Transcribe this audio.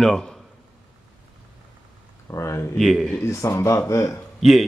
No. Right. Yeah. It's something about that. Yeah.